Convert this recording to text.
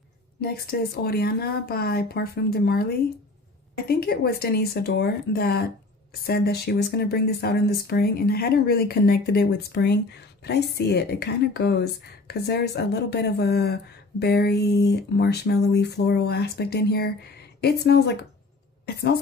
Next is Oriana by Parfums de Marly. I think it was Denise Adore that said that she was going to bring this out in the spring, and I hadn't really connected it with spring, but I see it. It kind of goes because there's a little bit of a berry, marshmallowy floral aspect in here. It smells